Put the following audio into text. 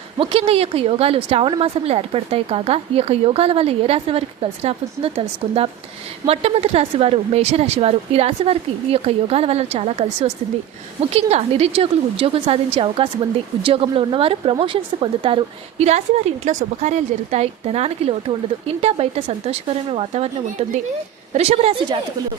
ముఖ్యంగా ఈ యొక్క యోగాలు శ్రావణ మాసంలో ఏర్పడతాయి. కాగా ఈ యొక్క యోగాల వల్ల ఏ రాశి వారికి కలిసి రాబోతుందో తెలుసుకుందాం. మొట్టమొదటి రాశి వారు మేషరాశి వారు. ఈ రాశి వారికి ఈ యొక్క యోగాల వల్ల చాలా కలిసి వస్తుంది. ముఖ్యంగా నిరుద్యోగులు ఉద్యోగం సాధించే అవకాశం ఉంది. ఉద్యోగంలో ఉన్నవారు ప్రమోషన్స్ పొందుతారు. ఈ రాశి వారి ఇంట్లో శుభకార్యాలు జరుగుతాయి. ధనానికి లోటు ఉండదు. ఇంటా బయట సంతోషకరమైన వాతావరణం ఉంటుంది. వృషభ రాశి జాతకులు.